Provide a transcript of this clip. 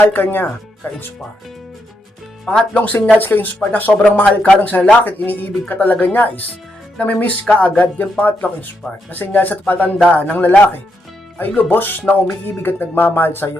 Ka niya, ka-inspire. Pangatlong senyales, ka-inspire, na sobrang mahal ka ng isang lalaki at iniibig ka talaga niya is namimiss ka agad. Yung pangatlong inspire na senyales at palatandaan ng lalaki ay lubos na umiibig at nagmamahal sa iyo.